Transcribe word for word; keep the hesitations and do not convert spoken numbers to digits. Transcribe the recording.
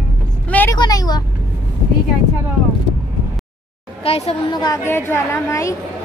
मेरे को नहीं हुआ। ठीक है, अच्छा रहो। गाइस अब हम लोग आ गए ज्वाला माई।